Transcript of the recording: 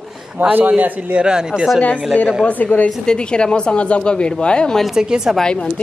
म सन्यासी लिएर अनि सन्यास लिएर बसेको रहेछु। त्यतिखेर मसँग जमघटो भेट भयो। मैले चाहिँ के छ भाइ भन्थेँ।